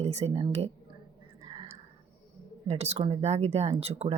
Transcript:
ತಿಳಿಸಿ ನನಗೆ. ಲಟ್ಟಿಸ್ಕೊಂಡಿದ್ದಾಗಿದೆ, ಹಂಚು ಕೂಡ.